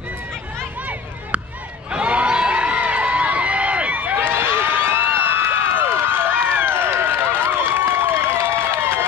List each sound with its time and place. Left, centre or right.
1.9 s crowd: right
4.3 s crowd: right
7.5 s run: right